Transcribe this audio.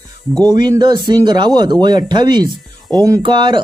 गोविंद सिंग रावत वय 28, ओंकार.